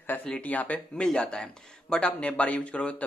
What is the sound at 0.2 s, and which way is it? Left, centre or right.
Speech, left.